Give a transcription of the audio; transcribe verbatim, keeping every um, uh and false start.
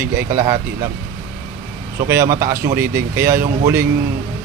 Ay kalahati lang. So kaya mataas yung reading. Kaya yung huling